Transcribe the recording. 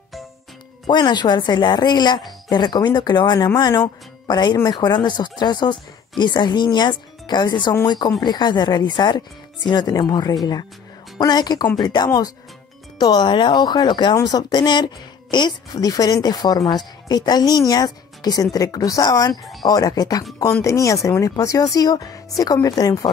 Pueden ayudarse de la regla, les recomiendo que lo hagan a mano para ir mejorando esos trazos y esas líneas que a veces son muy complejas de realizar si no tenemos regla. Una vez que completamos toda la hoja, lo que vamos a obtener es diferentes formas. Estas líneas que se entrecruzaban, ahora que están contenidas en un espacio vacío, se convierten en formas.